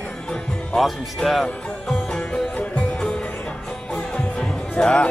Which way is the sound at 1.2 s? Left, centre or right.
Centre.